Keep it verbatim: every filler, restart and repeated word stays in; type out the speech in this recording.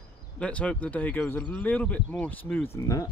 Let's hope the day goes a little bit more smooth than that.